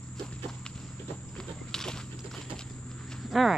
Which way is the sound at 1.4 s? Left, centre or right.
Left.